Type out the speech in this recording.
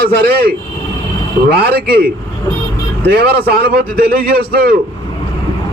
సరే వారికి తీవ్ర సానుభూతి తెలియజేస్తూ.